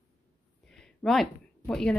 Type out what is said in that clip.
Right, what you're going